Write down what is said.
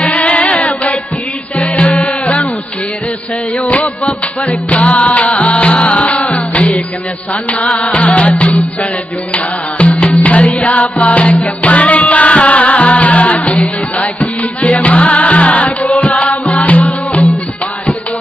बैठी से। जणू शेर से यो बब्बर का, एक निशाना चूकण दूंगा सरिया बालक पड़का। की के मां गोला मारू।